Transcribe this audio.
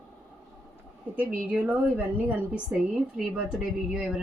అయితే వీడియోలో ఇవన్నీ కనిపిస్తాయి. Free birthday video ఎవరైనా.